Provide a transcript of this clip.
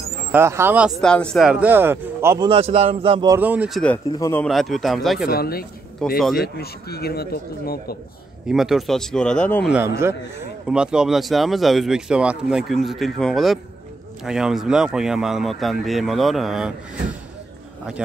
Ha, hammasi tanishlarda. Obunachilarimiz ham borda uni ichida. Telefon nomerini aytib o'tamiz akalar. 90lik 90lik 572 29 09. 24 soat ishlayveradi nomerlarimiz. Hurmatli obunachilarimiz, O'zbekiston vaqti bilan kunduzi telefon qilib, akamiz bilan qolgan ma'lumotlarni bemalol.